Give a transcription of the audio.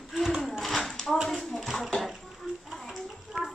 All these papers are good.